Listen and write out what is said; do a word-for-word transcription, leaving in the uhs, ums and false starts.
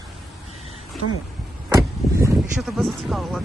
Тому, якщо тебе зацікавила